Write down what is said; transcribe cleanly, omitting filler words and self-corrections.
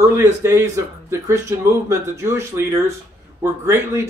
Earliest days of the Christian movement, the Jewish leaders were greatly